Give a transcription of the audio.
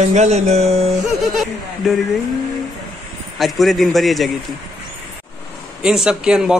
ले लो, डर गई। आज पूरे दिन भर ये जगी थी। इन सब के अनबॉक्स।